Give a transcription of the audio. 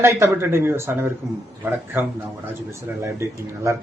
Chennai Tamil trending viewers அனைவருக்கும் வணக்கம். நான் உங்க ராஜு பேசுகிறேன். எல்லாம் எப்படி இருக்கீங்க? நல்லா.